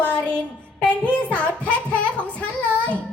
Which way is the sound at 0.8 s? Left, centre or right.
Left.